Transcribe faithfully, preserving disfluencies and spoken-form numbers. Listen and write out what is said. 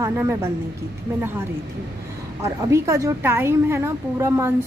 नहाना मैं बंद नहीं की थी, मैं नहा रही थी। और अभी का जो टाइम है ना, पूरा मानसून।